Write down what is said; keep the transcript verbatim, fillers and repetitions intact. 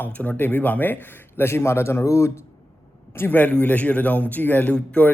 အောင်ကျွန်တော်တင်ပေးပါမယ်လက်ရှိမှာတော့ကျွန်တော်တို့ကြည့်မဲ့လူတွေလည်းရှိတဲ့အတွက်ကြောင့်ကြည့်မဲ့လူပြော။